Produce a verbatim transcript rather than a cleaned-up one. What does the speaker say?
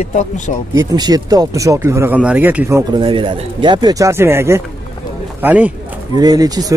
Yetti oltmish olti. Yetmish yetti oltmish olti telefon raqamlariga telefon qilinaveradi. Gap yo'q, charchamang aka. Qani, yuraylikchi.